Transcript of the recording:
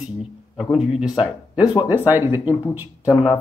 You're going to use this side. This side is the input terminal.